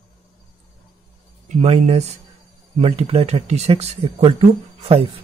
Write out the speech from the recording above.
minus multiply 36 equal to 5।